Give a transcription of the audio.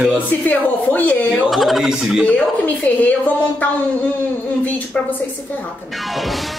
Quem se ferrou foi eu. Eu adorei esse vídeo. Eu que me ferrei. Eu vou montar um vídeo pra vocês se ferrar também.